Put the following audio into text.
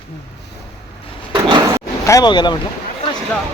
काय भाव गेला म्हटलं?